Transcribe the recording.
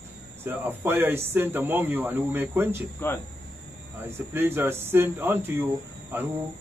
So a fire is sent among you, and who may quench it? Go on. He said, plagues are sent unto you, and who